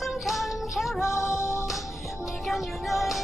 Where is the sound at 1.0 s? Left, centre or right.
Left.